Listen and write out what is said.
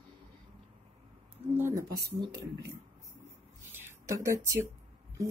Ну ладно, посмотрим, блин. Тогда те.